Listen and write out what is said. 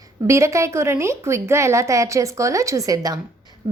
బీరకాయ కూరని క్విక్గా ఎలా తయారు చేసుకోవాలో చూసేద్దాం.